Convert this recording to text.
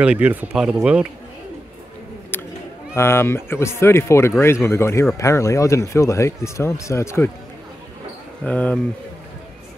Really beautiful part of the world. It was 34 degrees when we got here, apparently. I didn't feel the heat this time, so it's good.